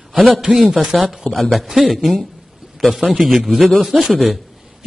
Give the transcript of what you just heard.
حالا تو این وسط خب البته این داستان که یک روزه درست نشده.